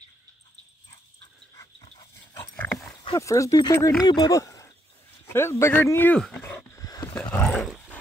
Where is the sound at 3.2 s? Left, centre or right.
Left.